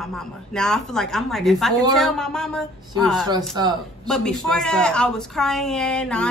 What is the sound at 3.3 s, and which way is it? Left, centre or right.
Speech, centre.